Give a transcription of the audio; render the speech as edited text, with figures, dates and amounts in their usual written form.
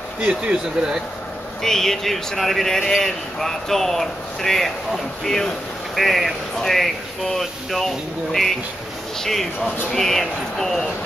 10 000 direkt. 10 000 hade vi där. 11, 12, 13, 14, 5, 6, 7, 8, 9, 20, 1, 2,